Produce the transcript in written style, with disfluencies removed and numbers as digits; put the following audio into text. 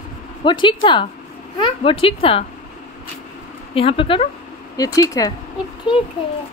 वो ठीक था? हाँ? वो ठीक था। यहाँ पे करो, ये ठीक है। ये ठीक है।